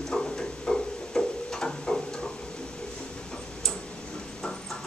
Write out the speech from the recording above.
(no speech)